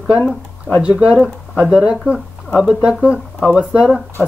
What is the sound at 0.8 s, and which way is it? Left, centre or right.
Speech, centre.